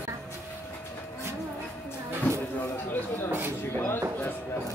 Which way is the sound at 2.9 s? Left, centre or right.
Left.